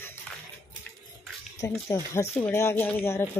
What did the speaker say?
तो हर्षु बड़े आगे आगे जा रहा।